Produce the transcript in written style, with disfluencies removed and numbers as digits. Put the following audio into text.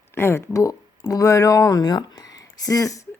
Evet, bu böyle olmuyor. Siz